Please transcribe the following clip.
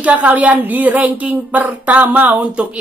Jika kalian di ranking pertama untuk